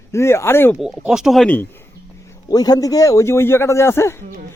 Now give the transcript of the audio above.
আরে কষ্ট হয়নি ওইখান থেকে, ওই যে ওই জায়গাটা যে আছে।